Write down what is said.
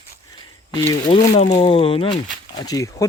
이 오동나무는 아직.